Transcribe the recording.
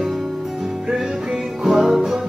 หรือเพียงความ